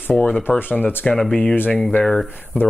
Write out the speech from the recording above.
For the person that's going to be using their